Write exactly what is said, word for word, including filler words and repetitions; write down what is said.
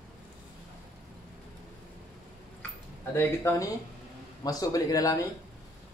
Ada air getah ni masuk balik ke dalam ni.